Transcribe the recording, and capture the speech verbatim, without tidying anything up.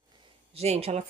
Gente, ela